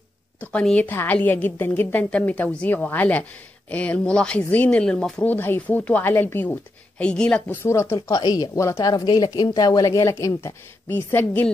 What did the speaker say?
تقنيتها عالية جدا جدا، تم توزيعه على الملاحظين اللي المفروض هيفوتوا على البيوت. هيجي لك بصورة تلقائية، ولا تعرف جاي لك إمتى ولا جاي لك إمتى. بيسجل.